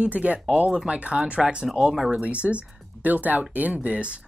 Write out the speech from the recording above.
Need to get all of my contracts and all of my releases built out in this.